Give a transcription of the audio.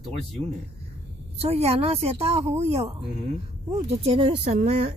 Storage unit. Txhua yam no xiam tau huv yom. Ub, cov tsev no xav mas.